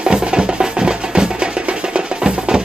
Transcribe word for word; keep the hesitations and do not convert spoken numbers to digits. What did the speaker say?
(no speech)